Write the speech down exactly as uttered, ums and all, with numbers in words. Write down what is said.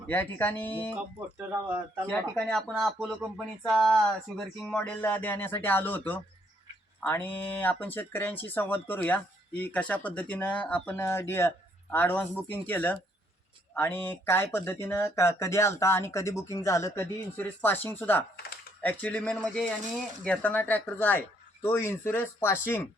या ठिकाणी या ठिकाणी आपण अपोलो कंपनीचा sugar king model देण्यासाठी आलो होतो आणि आपण शेतकऱ्यांशी संवाद करूया की कशा पद्धतीनं आपण D advance booking केलं आणि काय पद्धतीनं क कधी आलता आणि कधी बुकिंग झालं, कधी इन्शुरन्स पासिंगसुद्धा. ॲक्च्युली मेन म्हणजे यांनी घेताना ट्रॅक्टर जो आहे तो इन्शुरन्स पासिंग.